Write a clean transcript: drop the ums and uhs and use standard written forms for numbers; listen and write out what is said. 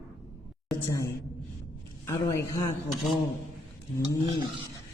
ใจ อร่อยค่ะขอบอกนี่